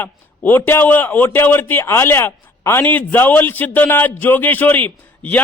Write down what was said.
ओट्यावरती आल्या आणि जावल सिद्धनाथ जोगेश्वरी. या.